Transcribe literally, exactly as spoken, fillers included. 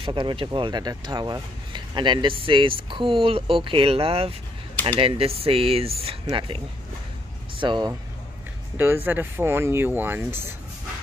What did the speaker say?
Forgot what you call that, the tower. And then this says cool, okay, love. And then this says nothing. So those are the four new ones.